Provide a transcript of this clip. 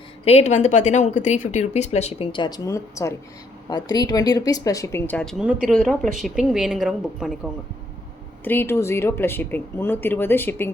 Rate வந்து பார்த்தீங்கன்னா உங்களுக்கு ₹350 plus shipping charge, sorry, ₹320 plus shipping charge. 320 ரூபா ப்ளஸ் ஷிப்பிங். வேணுங்கிறவங்க புக் பண்ணிக்கோங்க. 320 plus shipping, 320 shipping.